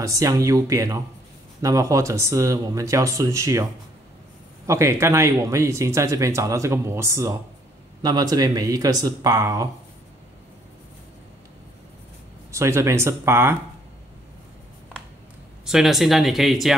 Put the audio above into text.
向右边哦，那么或者是我们叫顺序哦。OK，刚才我们已经在这边找到这个模式哦，那么这边每一个是8哦，所以这边是8，所以呢，现在你可以这样。